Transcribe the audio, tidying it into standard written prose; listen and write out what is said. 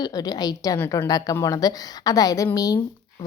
ഒരു ഐറ്റമാണ് കേട്ടോ ഉണ്ടാക്കാൻ പോണത്. അതായത് മീൻ.